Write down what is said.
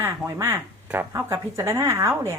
หอยมา ครับ เฮากับพิจารณาเอาแหละ